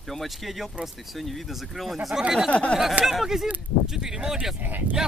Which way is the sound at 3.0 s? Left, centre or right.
Centre.